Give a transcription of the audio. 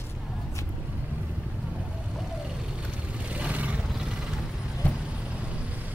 (no speech)